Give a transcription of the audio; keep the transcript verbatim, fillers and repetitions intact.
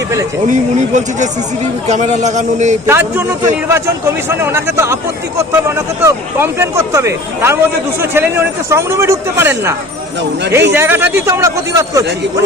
ফেলেছে। উনি উনি বলছে যে সিসিটিভি ক্যামেরা লাগানো নেই। তার জন্য তো নির্বাচন কমিশনে ওনাকে তো আপত্তি করতে হবে, ওনাকে তো কমপ্লেন করতে হবে। তার মধ্যে দুশো ছেলে নিয়ে উনি তো স্ট্রং রুমে ঢুকতে পারেন না। এই জায়গাটাতেই তো আমরা প্রতিবাদ করছি। উনি।